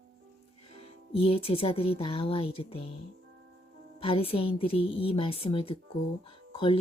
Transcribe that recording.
이에 제자들이 나와 이르되 바리새인들이 이 말씀을 듣고.